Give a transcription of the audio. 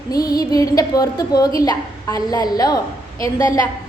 നീ ഈ വീടിന്റെ പുറത്ത് പോകില്ല. അല്ലല്ലോ. എന്തല്ല?